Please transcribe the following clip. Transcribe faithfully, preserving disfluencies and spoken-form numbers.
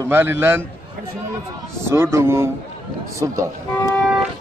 Somaliland. Soo dhowow, Suldaan.